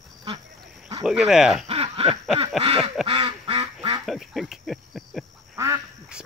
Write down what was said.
Look at that.